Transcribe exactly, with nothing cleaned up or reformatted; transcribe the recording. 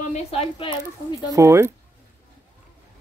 Uma mensagem pra ela convidando. Foi.